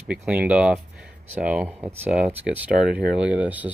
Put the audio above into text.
To be cleaned off. So let's get started here. Look at this. This